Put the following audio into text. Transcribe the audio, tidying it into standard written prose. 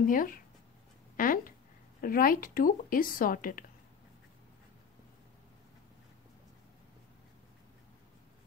Here, and right 2 is sorted.